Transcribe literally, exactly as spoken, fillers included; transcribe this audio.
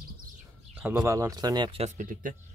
Kablo bağlantılarını yapacağız birlikte.